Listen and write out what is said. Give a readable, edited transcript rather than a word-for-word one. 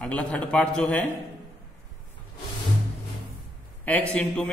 अगला third part जो है x into में।